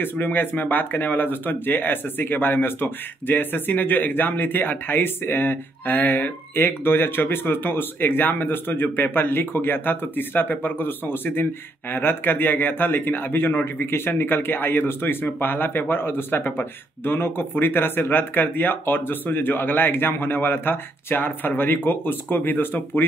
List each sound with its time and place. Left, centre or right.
0.0 s speech: left